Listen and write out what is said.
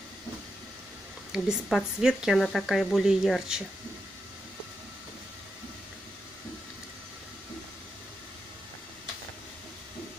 Без подсветки она такая более ярче.